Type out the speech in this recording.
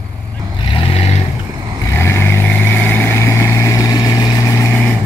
(no speech)